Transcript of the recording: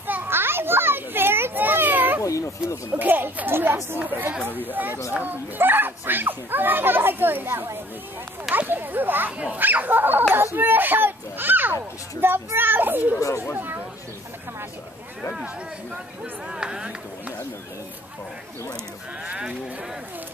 I won fair and square. Well, you know, if you live in Okay. Yes. That's gonna happen. You can't say you can't. I'm not going that way. I can do that. Dump her out. Ow. Dump her out. Well, it wasn't bad shape. I'm gonna come around. So that used to be beautiful. You go in there. I've never been in there. Oh, it went over to school.